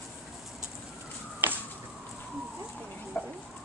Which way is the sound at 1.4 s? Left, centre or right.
Right.